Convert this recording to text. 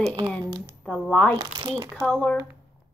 In the light pink color.